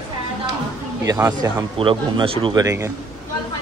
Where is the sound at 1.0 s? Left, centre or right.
Centre.